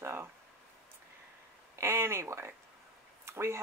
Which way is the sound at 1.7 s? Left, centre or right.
Right.